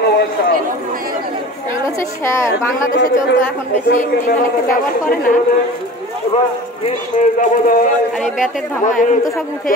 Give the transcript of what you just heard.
এগুলো হচ্ছে শ্যার, বাংলাদেশে চলতো, এখন বেশি এখানে কেউ ব্যবহার করে না। আর এই ব্যাতের ধামা এখন তো সব উঠে।